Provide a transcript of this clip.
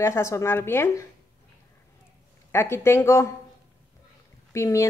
Voy a sazonar bien. Aquí tengo pimienta.